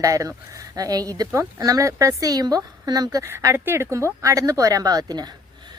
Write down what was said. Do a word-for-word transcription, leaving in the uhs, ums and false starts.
ഉണ്ടായിരുന്നു. ഇതിപ്പം നമ്മൾ പ്രസ് ചെയ്യുമ്പോൾ നമുക്ക് അടർത്തിയെടുക്കുമ്പോൾ അടന്ന് പോരാൻ പാകത്തിന്.